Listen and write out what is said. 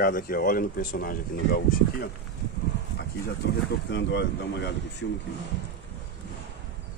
Aqui, ó, olha no personagem aqui no gaúcho aqui, ó. Aqui já estão retocando, olha, dá uma olhada aqui, filma aqui.